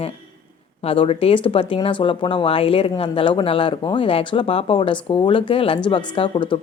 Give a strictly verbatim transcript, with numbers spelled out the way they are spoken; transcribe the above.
அதோட டேஸ்ட்டு பார்த்தீங்கன்னா சொல்லப்போனால் வாயிலே இருக்குங்க, அந்த அளவுக்கு நல்லாயிருக்கும். இது ஆக்சுவலாக பாப்பாவோட ஸ்கூலுக்கு லஞ்ச் பாக்ஸ்க்காக கொடுத்து.